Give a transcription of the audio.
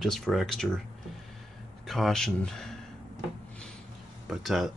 Just for extra caution. But